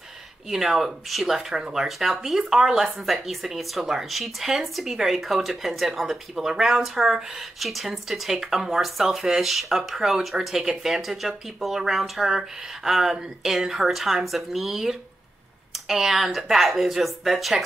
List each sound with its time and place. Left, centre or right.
0.5 s speech: centre